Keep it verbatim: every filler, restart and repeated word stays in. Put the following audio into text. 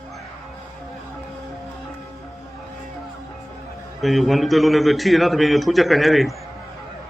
သမင်ညိုဝန်တူတွဲလုံးနဲ့ထိတယ်နော်။သမင်ညိုထိုးချက်ကန်ရဲတွေ။